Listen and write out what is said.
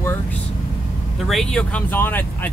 Works. The radio comes on. I